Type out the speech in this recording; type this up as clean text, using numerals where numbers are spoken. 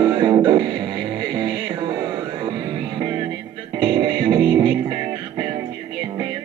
Everyone is looking fancy, things are about to get.